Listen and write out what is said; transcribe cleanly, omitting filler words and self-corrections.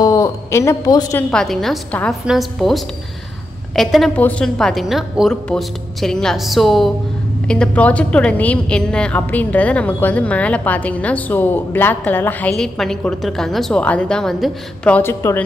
என்ன போஸ்ட்டுன்னு பார்த்தீங்கன்னா staff nurse post. எத்தனை போஸ்ட்டுன்னு பார்த்தீங்கன்னா ஒரு போஸ்ட், சரிங்களா? ஸோ இந்த ப்ராஜெக்டோட நேம் என்ன அப்படின்றத நமக்கு வந்து மேலே பார்த்தீங்கன்னா ஸோ பிளாக் கலரில் ஹைலைட் பண்ணி கொடுத்துருக்காங்க. ஸோ அதுதான் வந்து ப்ராஜெக்டோட.